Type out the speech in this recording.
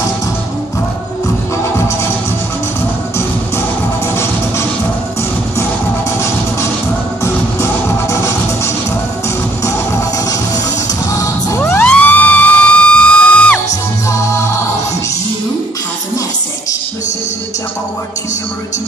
You have a message.